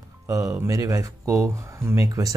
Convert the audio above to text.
मेरे वाइफ को मैं क्वेश्चन।